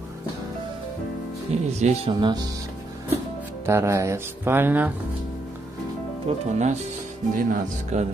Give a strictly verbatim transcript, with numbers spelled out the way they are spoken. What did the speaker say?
И здесь у нас вторая спальня. Тут у нас двенадцать квадратов.